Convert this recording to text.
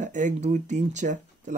1, 2, 3, 4। ତାହେଲେ।